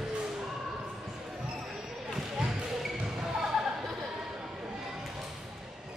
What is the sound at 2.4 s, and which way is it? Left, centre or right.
Basketball bounce, centre.